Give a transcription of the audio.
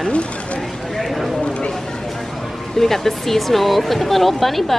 Then we got the seasonals. Look at the little bunny